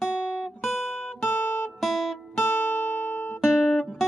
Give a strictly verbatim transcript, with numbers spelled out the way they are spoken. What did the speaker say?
(no speech)